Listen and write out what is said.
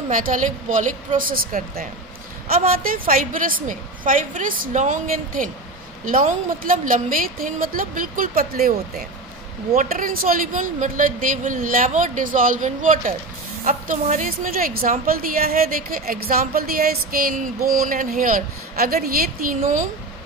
Metabolic process करते हैं। अब आते हैं फाइब्रस में। Fibrous long and thin, long मतलब लंबे, थिन मतलब बिल्कुल पतले होते हैं। वाटर इनसॉल्युबल मतलब they will never dissolve in water. अब तुम्हारे इसमें जो एग्जाम्पल दिया है, देखिए एग्जाम्पल दिया है skin, bone and hair. अगर ये तीनों